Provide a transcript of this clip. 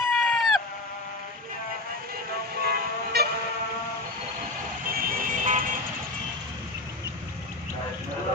(no speech)